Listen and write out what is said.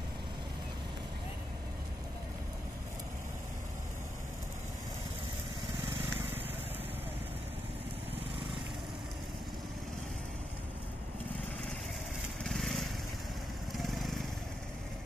(no speech)